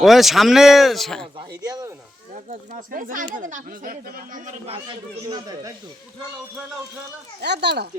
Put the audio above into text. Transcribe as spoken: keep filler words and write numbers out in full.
ওই সামনে। এ দাঁড়া।